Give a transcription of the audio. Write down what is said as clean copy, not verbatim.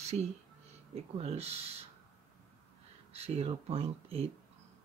C equals 0.8.